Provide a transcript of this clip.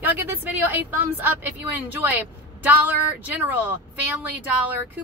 Y'all give this video a thumbs up if you enjoy Dollar General, Family Dollar.